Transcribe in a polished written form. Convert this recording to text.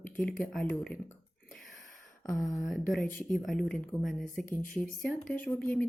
Тільки Alluring. До речі, Eve Alluring у мене закінчився теж в об'ємі.